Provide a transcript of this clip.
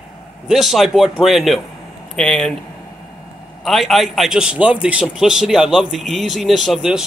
This I bought brand new, and I just love the simplicity. I love the easiness of this.